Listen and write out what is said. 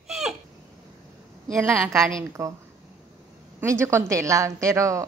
Yan lang ang kanin ko. Medyo konti lang, pero